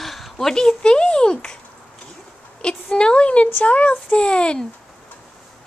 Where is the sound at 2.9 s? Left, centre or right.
Left.